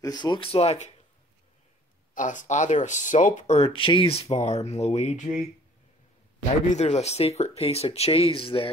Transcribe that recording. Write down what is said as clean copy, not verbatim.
This looks like either a soap or a cheese farm, Luigi. Maybe there's a secret piece of cheese there.